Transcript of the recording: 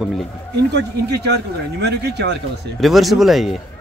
मिलेगी। इनके चार कलर है, न्यूमेरो के चार कलर है। रिवर्सिबल है ये?